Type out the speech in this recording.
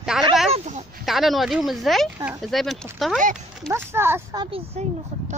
تعالى بقى، تعالى نوريهم إزاي بنحطها. بص أصحابي إزاي نحطها.